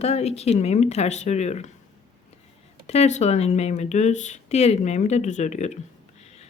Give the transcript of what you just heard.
İki ilmeğimi ters örüyorum. Ters olan ilmeğimi düz, diğer ilmeğimi de düz örüyorum.